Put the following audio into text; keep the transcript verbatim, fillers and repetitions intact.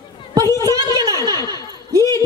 पहिचान केला। यी।